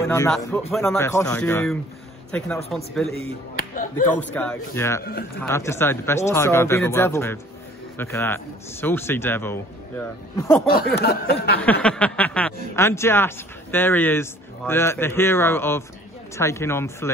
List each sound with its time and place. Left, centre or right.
0.0 s a man's voice: centre
3.5 s a sound: left
4.2 s a man's voice: centre
5.0 s speech: left
5.4 s speech: centre
11.0 s speech: left
11.6 s speech: centre